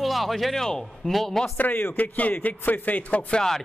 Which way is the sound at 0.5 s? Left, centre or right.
Centre.